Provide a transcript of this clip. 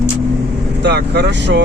Так, хорошо.